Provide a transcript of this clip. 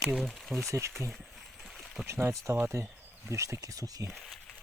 Лисички починають ставати більш такі сухі.